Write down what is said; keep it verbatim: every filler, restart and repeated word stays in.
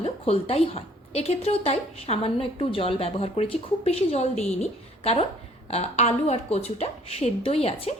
খোলতাই হয়। এক্ষেত্রেও তাই সামান্য একটু জল ব্যবহার করেছি, খুব বেশি জল দিইনি, কারণ আলু আর কচুটা সেদ্ধই আছে।